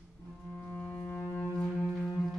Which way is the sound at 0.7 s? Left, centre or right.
Left.